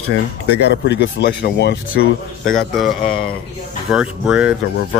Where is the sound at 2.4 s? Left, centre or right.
Centre.